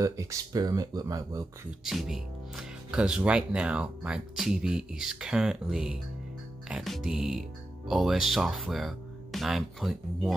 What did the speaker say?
Experiment with my Roku TV, because right now my TV is currently at the OS software 9.1.